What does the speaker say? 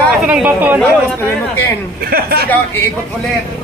Ito ng bato. Tapos tuloy mo, Ken. Sigaw, iikot ulit.